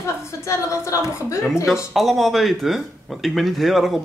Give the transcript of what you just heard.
Even vertellen wat er allemaal gebeurd is. Dan moet ik dat allemaal weten, want ik ben niet heel erg op.